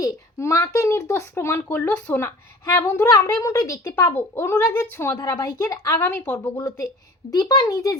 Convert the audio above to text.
মাকে নির্দোষ প্রমাণ করলো সোনা। হ্যাঁ বন্ধুরা, আমরা এমনটাই দেখতে পাবো অনুরাগের ছোঁয়া ধারাবাহিকের আগামী পর্বগুলোতে। দীপা নিজে।